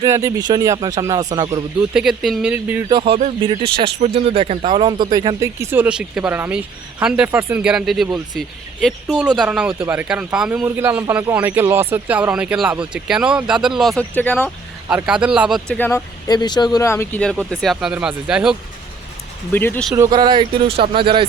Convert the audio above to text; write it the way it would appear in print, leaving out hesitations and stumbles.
খুঁটিনাটি বিষয় নিয়ে আপনার সামনে আলোচনা করব। 2 থেকে 3 মিনিট ভিডিওটা হবে, ভিডিওটি শেষ পর্যন্ত দেখেন, তাহলে অন্তত এখান থেকে কিছু হলেও শিখতে পারেন। আমি 100% গ্যারান্টি দিয়ে বলছি, একটু হলেও ধারণা হতে পারে। কারণ ফার্মে মুরগি লালন পালন করে অনেকের লস হচ্ছে, আবার অনেকের লাভ হচ্ছে। কেন যাদের লস হচ্ছে কেন আর কাদের লাভ হচ্ছে কেন, এই বিষয়গুলো আমি ক্লিয়ার করতেছি আপনাদের মাঝে। যাই হোক, ভিডিওটি শুরু করার আগে একটু আপনারা যারা